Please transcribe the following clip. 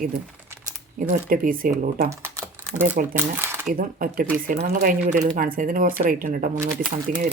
ഇത് ഒറ്റ പീസേ ഉള്ളൂ കേട്ടോ. അതേപോലെ തന്നെ ഇതും ഒറ്റ പീസേ ഉള്ളൂ. നമ്മൾ കഴിഞ്ഞ വീഡിയോയിൽ കാണിച്ചത്. ഇതിന് കുറച്ച് റേറ്റ് ഉണ്ട് കേട്ടോ, 300 സംതിങ്.